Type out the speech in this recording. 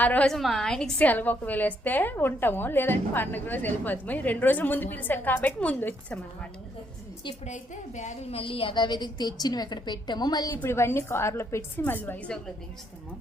ఆ రోజు మా ఆయనకి సెలవు ఒకవేళ వస్తే ఉంటాము, లేదంటే పండుగ రోజు వెళ్ళిపోతాము. ఈ 2 రోజులు ముందు పిలిచారు కాబట్టి ముందు వచ్చామన్నమాట. ఇప్పుడైతే బ్యాగులు మళ్ళీ యథావిధిగా తెచ్చినవి ఇక్కడ పెట్టాము. మళ్ళీ ఇప్పుడు ఇవన్నీ కారులో పెట్టి మళ్ళీ వైజాగ్లో దించుతాము.